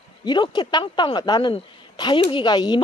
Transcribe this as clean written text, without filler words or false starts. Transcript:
이렇게 땅땅 나는 다육이가.